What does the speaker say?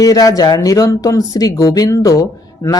রাজা নিরন্তর শ্রী গোবিন্দ।